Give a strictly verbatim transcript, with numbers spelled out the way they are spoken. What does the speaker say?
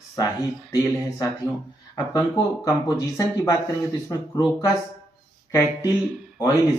शाही तेल है साथियों। अब कंको कंपोजिशन की बात करेंगे तो इसमें crocus cattle oil.